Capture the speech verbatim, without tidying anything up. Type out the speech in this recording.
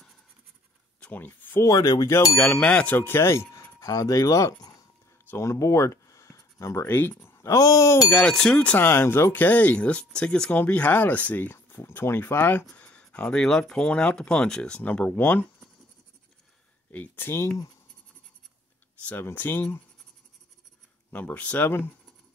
twenty-four. There we go. We got a match. Okay. Holiday Luck. It's on the board. Number eight. Oh, got it two times. Okay. This ticket's gonna be high. Let's see. twenty-five. Holiday Luck pulling out the punches. Number one, eighteen, seventeen, number seven,